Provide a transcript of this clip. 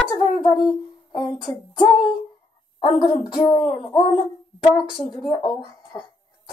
What's up, everybody? And today I'm gonna be doing an unboxing video. Oh,